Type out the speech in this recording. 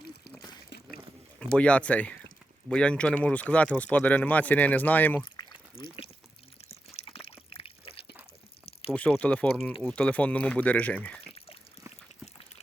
Бо я нічого не можу сказати, господаря нема, ціни не знаємо. То все у телефонному буде режимі.